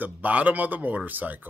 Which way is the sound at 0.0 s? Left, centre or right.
Right.